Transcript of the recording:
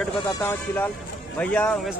बताता हूँ फिलहाल भैया उमेश।